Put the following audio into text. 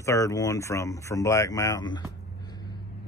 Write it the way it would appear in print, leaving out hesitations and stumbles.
Third one from Black Mountain.